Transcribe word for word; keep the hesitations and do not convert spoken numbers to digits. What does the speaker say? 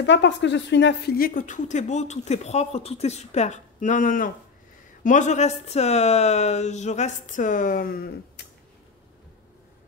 C'est pas parce que je suis une affiliée que tout est beau, tout est propre, tout est super. Non, non, non. Moi, je reste... Euh, je reste... Euh,